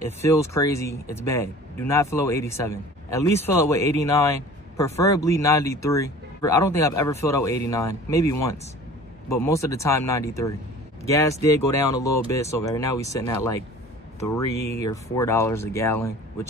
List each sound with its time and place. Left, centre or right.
0.0 s speech: centre